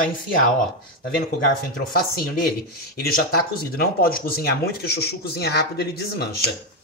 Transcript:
Enfiar, ó. Tá vendo que o garfo entrou facinho nele? Ele já tá cozido. Não pode cozinhar muito, que o chuchu cozinha rápido, ele desmancha.